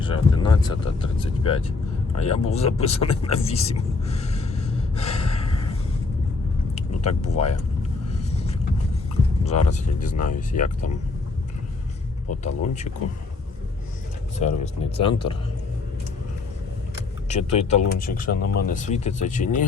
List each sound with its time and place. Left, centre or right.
0.0 s speech: centre
6.7 s speech: centre
9.5 s speech: centre
12.4 s speech: centre
14.3 s speech: centre
17.2 s speech: centre